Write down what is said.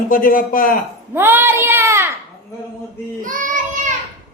Ganpati Bappa Morya. Mangalmurti.